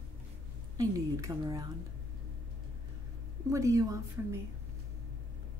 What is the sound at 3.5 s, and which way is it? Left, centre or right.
Speech, centre.